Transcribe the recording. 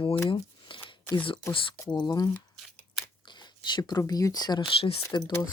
Із Осколом. Чи проб'ються рашисти до